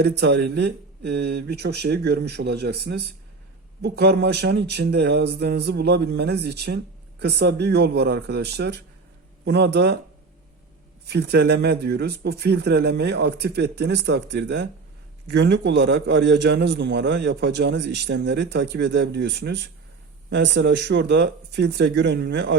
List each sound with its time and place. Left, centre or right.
0.0 s a man's voice: right
11.1 s a man's voice: right